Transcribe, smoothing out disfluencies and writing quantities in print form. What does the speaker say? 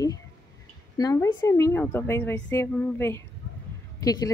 Não vai ser minha, ou talvez vai ser, vamos ver. O que que eles